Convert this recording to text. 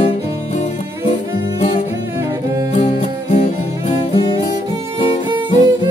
(no speech)